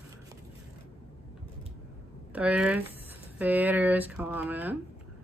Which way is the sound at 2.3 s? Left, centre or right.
Centre.